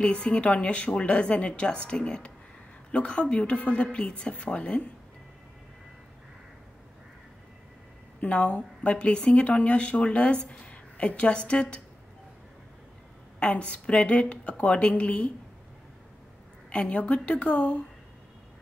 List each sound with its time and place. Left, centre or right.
0.0 s a woman's voice: left
8.2 s a woman's voice: left
13.4 s a woman's voice: left
16.7 s a woman's voice: left